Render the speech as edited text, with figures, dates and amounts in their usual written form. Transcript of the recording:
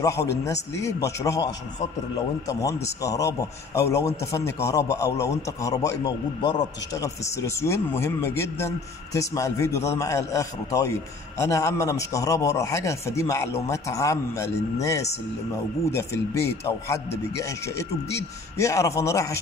بشرحه للناس ليه؟ بشرحه عشان خاطر لو انت مهندس كهرباء أو لو انت فني كهرباء أو لو انت كهربائي موجود بره بتشتغل في السرسيون، مهم جدا تسمع الفيديو ده معايا لآخره. طيب أنا يا عم أنا مش كهرباء ولا حاجة، فدي معلومات عامة للناس اللي موجودة في البيت أو حد بيجهز شقته جديد يعرف أنا رايح.